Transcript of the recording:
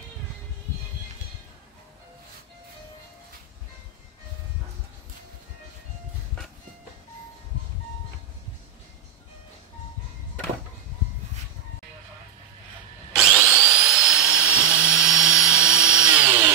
(no speech)